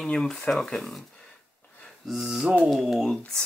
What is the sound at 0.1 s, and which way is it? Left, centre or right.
Speech, centre.